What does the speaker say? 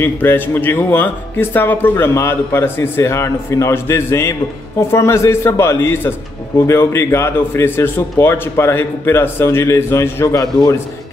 O empréstimo de Juan, que estava programado para se encerrar no final de dezembro, conforme as leis trabalhistas, o clube é obrigado a oferecer suporte para a recuperação de lesões de jogadores.